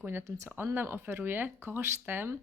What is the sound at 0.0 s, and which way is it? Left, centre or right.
Speech, right.